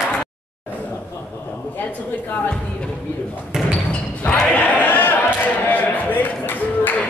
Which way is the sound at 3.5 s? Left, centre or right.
Centre.